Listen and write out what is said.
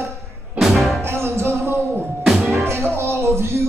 Alan Zamo, and all of you.